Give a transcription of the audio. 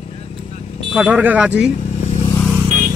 कटहर के गाछी।